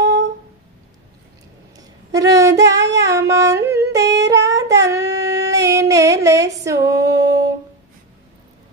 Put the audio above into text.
ಹೃದಯ ಮಂದಿರದಲ್ಲಿ ನೆಲೆಸು.